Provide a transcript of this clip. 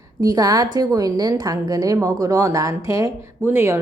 네가 들고 있는 당근을 먹으러 나한테 문을.